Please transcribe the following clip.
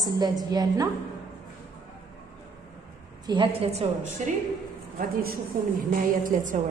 السلة ديالنا فيها 23، غادي نشوفوا من هنايا.